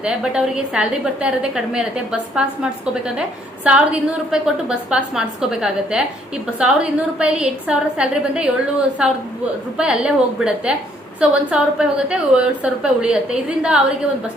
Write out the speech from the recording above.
But ಅವರಿಗೆ salary ಬರ್ತಾ ಇರೋದೇ ಕಡಿಮೆ ಇರುತ್ತೆ. ಬಸ್ ಪಾಸ್ ಮಾಡಿಸ್ಕೋಬೇಕಂದ್ರೆ 1200 ರೂಪಾಯಿ ಕೊಟ್ಟು ಬಸ್ ಪಾಸ್ ಮಾಡಿಸ್ಕೋಬೇಕಾಗತ್ತೆ. ಈ 1200 ರೂಪಾಯಲ್ಲಿ 8,000 ಸ್ಯಾಲ್ರಿ ಬಂದ್ರೆ 7,000 ರೂಪಾಯಿ ಅಲ್ಲೇ ಹೋಗ್ಬಿಡತ್ತೆ. ಸೊ 1,000 ರೂಪಾಯಿ ಹೋಗುತ್ತೆ, 7,000 ರೂಪಾಯಿ ಉಳಿಯುತ್ತೆ. ಇದರಿಂದ ಅವರಿಗೆ ಒಂದು ಬಸ್.